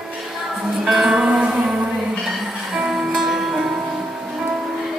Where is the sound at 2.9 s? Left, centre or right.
Centre.